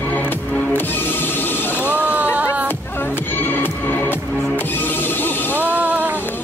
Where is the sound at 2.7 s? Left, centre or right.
Left.